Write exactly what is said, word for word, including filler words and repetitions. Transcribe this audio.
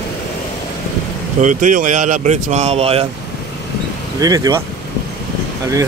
So ito yung Ayala Bridge, mga kabayan. Linis, di ba? Ang linis.